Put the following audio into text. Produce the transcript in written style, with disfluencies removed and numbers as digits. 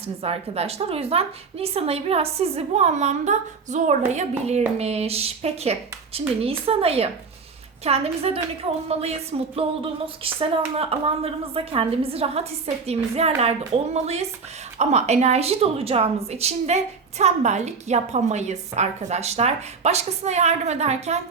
Arkadaşlar. O yüzden Nisan ayı biraz sizi bu anlamda zorlayabilirmiş. Peki, şimdi Nisan ayı kendimize dönük olmalıyız. Mutlu olduğumuz kişisel alanlarımızda kendimizi rahat hissettiğimiz yerlerde olmalıyız. Ama enerji dolacağımız için de tembellik yapamayız arkadaşlar. Başkasına yardım ederken